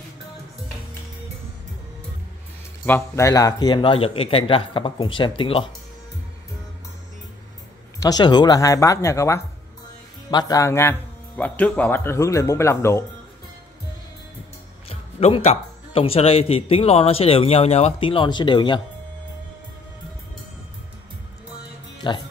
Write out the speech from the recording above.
Vâng, đây là khi em nó giật e canh ra, các bác cùng xem tiếng loa. Nó sở hữu là hai bát nha các bác. Bát ngang, bát trước và bát hướng lên 45 độ. Đúng cặp trùng series thì tiếng loa nó sẽ đều nhau nha bác, tiếng loa nó sẽ đều nhau. Đây.